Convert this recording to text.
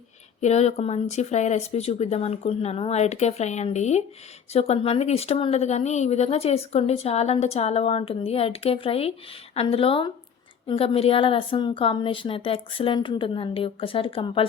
ఈరోజు ఒక మంచి ఫ్రై రెసిపీ చూపిద్దాం అనుకుంటున్నాను. అరటికాయ ఫ్రై అండి. సో కొంతమందికి ఇష్టం ఉండదు కానీ ఈ విధంగా చేసుకోండి, చాలా అంటే చాలా బాగుంటుంది అరటికాయ ఫ్రై. అందులో ఇంకా మిరియాల రసం కాంబినేషన్ అయితే ఎక్సలెంట్ ఉంటుందండి. ఒక్కసారి కంపల్సరీ.